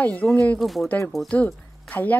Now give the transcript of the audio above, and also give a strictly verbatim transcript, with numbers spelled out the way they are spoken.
이공일구 모델 모두 간략